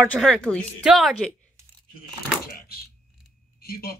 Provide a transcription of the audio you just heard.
Archer Hercules, dodge it! To the ship attacks. Keep up.